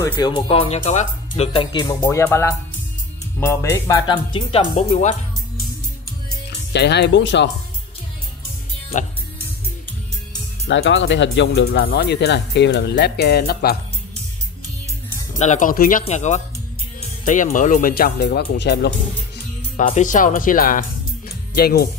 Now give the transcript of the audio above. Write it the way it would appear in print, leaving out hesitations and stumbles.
10 triệu một con nha các bác. Được tặng kèm một bộ da ba lăng MBX 300 940W, chạy 24 sò. Đây. Đây các bác có thể hình dung được là nó như thế này khi mà mình lép cái nắp vào. Đây là con thứ nhất nha các bác. Tí em mở luôn bên trong để các bác cùng xem luôn. Và phía sau nó sẽ là dây nguồn.